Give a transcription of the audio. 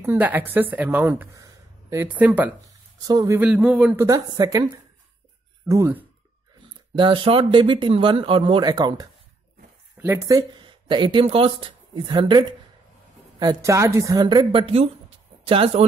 The excess amount. It's simple. So we will move on to the second rule, the short debit in one or more account. Let's say the ATM cost is 100, charge is 100, but you charge